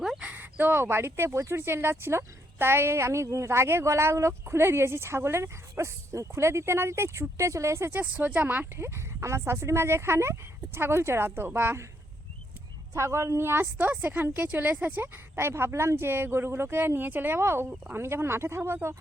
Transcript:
তো বাড়িতে প্রচুর চেল্লাচ্ছিল, তাই আমি রাগে গলাগুলো খুলে দিয়েছি ছাগলের। খুলে দিতে না দিতে ছুটতে চলে এসেছে সোজা মাঠে। আমার শাশুড়ি মা যেখানে ছাগল চড়াতো বা ছাগল নিয়ে আসতো সেখানকে চলে এসেছে। তাই ভাবলাম যে গরুগুলোকে নিয়ে চলে যাবো, আমি যখন মাঠে থাকবো তো।